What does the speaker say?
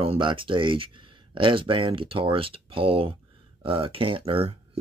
Backstage as band guitarist Paul Kantner,